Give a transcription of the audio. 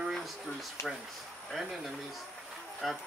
To his friends and enemies at